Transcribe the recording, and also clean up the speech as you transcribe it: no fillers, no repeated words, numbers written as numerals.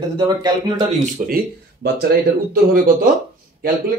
এটা যদি আমরা ক্যালকুলেটর ইউজ করি বাচ্চারা, এটার উত্তর হবে কত? ক্যালকুলেটর।